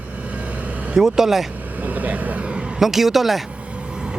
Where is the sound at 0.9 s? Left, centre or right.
Centre.